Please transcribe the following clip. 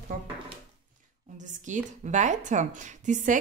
Top. Und es geht weiter. Die